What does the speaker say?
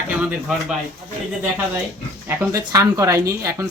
আমাদের ঘর বাড়ি এই যে দেখা যায়, এখন তো ছান করাইনি, এখন।